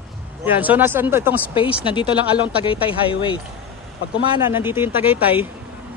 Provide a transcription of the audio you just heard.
Yan, so nasaan to itong space? Nandito lang along Tagaytay Highway. Pag kumana, nandito yung Tagaytay.